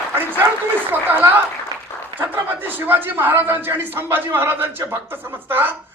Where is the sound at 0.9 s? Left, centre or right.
Right.